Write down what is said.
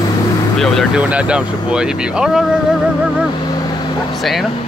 Be over there doing that dumpster boy. He'd be, Santa.